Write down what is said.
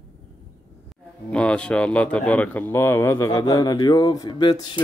ما شاء الله تبارك الله. وهذا غدانا اليوم في بيت.